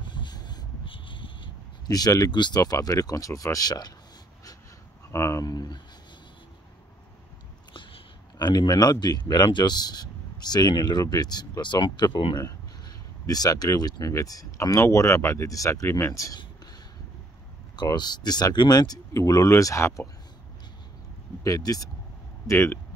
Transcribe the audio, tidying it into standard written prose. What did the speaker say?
Usually good stuff are very controversial. And it may not be, but I'm just saying a little bit, because some people may disagree with me, but I'm not worried about the disagreement, because disagreement, it will always happen. But the